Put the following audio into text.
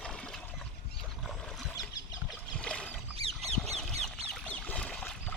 (no speech)